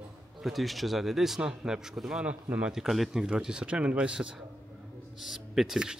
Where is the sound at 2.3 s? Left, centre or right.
Centre.